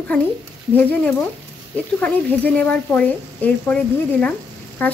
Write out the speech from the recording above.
একটুখানি ভেজে নেব। একটুখানি ভেজে নেওয়ার পরে এরপরে দিয়ে দিলাম।